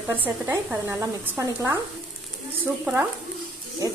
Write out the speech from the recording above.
Pepper சேர்த்துட்டேன். இப்போ அதை நல்லா மிக்ஸ் பண்ணிக்கலாம். சூப்பராக.